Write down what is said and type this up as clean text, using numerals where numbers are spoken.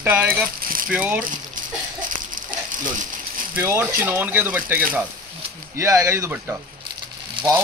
आएगा प्योर, लो जी, pure chinon के दुपट्टे के साथ ये आएगा जी दुपट्टा। वाओ।